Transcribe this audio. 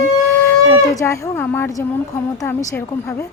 তো যাই হোক, আমার যেমন ক্ষমতা আমি সেরকমভাবে।